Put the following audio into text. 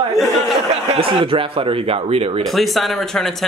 This is the draft letter he got. Read it, read it. Please sign and return in 10